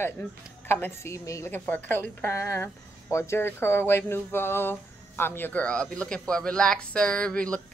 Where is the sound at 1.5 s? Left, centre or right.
Left.